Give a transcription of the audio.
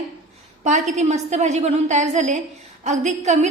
पहा किती मस्त भाजी बनवून तयार झाले. अगदी कमी.